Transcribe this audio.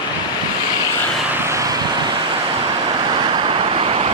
(no speech)